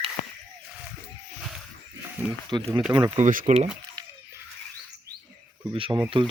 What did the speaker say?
তো জমিতে আমরা প্রবেশ করলাম, খুবই সমতল।